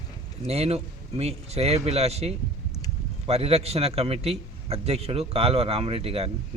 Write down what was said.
నేను మీ శ్రేయోభిలాషి పరిరక్షణ కమిటీ అధ్యక్షుడు కాల్వ రామరెడ్డి గారిని.